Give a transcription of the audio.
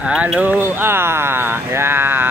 Halo, ya.